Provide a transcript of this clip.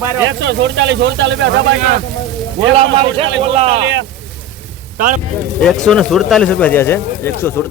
147, 47 રૂપિયા સભાઈ. 147 રૂપિયા થયા છે, 147.